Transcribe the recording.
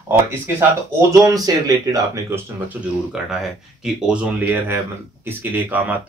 और इसके साथ ओजोन से रिलेटेड आपने क्वेश्चन बच्चों जरूर करना है कि ओजोन लेयर है मतलब किसके लिए काम आती।